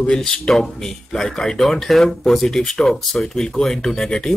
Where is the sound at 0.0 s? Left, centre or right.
Centre.